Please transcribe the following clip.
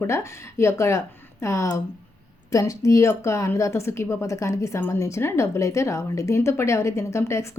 కూడా ఈ యొక్క అన్నదాత సుఖీభవ పథకానికి సంబంధించిన డబ్బులు అయితే రావండి. దీంతో పాటు ఎవరైతే ఇన్కమ్ ట్యాక్స్